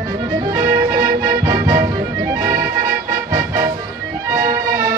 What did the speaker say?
(no speech)